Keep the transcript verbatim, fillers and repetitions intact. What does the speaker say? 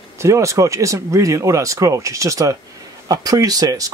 So the auto squelch isn't really an auto squelch, it's just a, a preset.